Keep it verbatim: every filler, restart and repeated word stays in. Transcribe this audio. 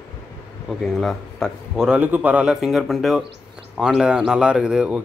ஓகேங்களா? டக் ஓரளவுக்கு பரவாயில்ல. ஃபிங்கர் பிரிண்ட்டு ஆனில் நல்லா இருக்குது. ஓகே.